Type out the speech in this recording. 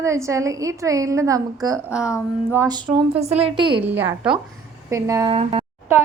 എന്ന് വെച്ചാൽ ഈ ട്രെയിനിൽ നമുക്ക് വാഷ്റൂം ഫെസിലിറ്റി ഇല്ല കേട്ടോ. പിന്നെ.